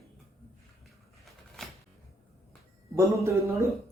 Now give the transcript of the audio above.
Balloon ತೆಗೆದು ನೋಡು.